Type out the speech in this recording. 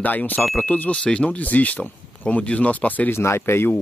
Daí um salve para todos vocês, não desistam. Como diz o nosso parceiro Sniper aí, o